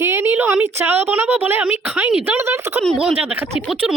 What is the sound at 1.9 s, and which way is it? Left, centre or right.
Speech, centre.